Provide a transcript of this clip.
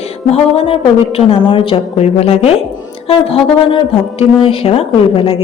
ভগৱানৰ পবিত্ৰ নামৰ জপ কৰিব লাগে আৰু ভগৱানৰ ভক্তিময় সেৱা কৰিব লাগে।